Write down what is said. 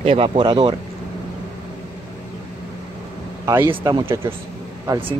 Evaporador. Ahí está, muchachos, al